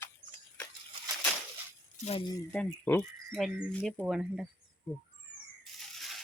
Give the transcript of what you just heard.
വലുതാണ്. വലിയ പൂവാണ് കണ്ടോ.